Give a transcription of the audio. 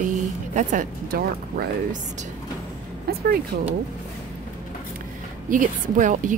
That's a dark roast. That's pretty cool. You get, well, you